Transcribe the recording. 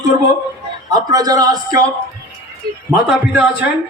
করব, আপনারা যারা আজকে মাতা পিতা আছেন।